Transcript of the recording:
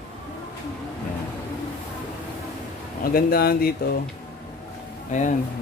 Ayan. Ang kagandahan dito, ayan.